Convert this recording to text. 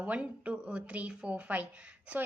1 2 3 4 5. So.